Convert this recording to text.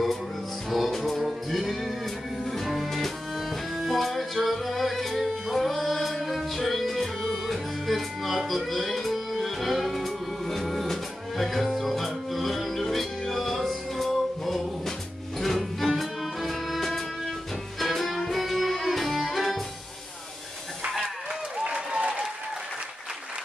You're a slowpoke, dear. Why should I keep trying to change you? It's not the thing to do. I guess I'll have to learn to be a slowpoke too.